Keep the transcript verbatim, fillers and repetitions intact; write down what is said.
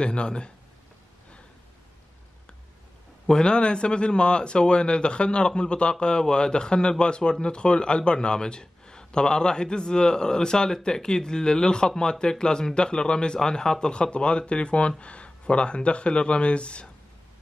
هنا. وهنا هسه مثل ما سوينا، دخلنا رقم البطاقة ودخلنا ال password، ندخل على البرنامج. طبعا راح يدز رسالة تأكيد للخط مالتك، لازم تدخل الرمز. أنا حاط الخط بهذا التليفون، فراح ندخل الرمز.